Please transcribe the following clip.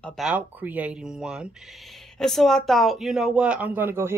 about creating one. And so I thought, you know what, I'm going to go ahead.